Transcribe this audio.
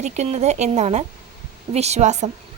എന്നാണ് വിശ്വാസം.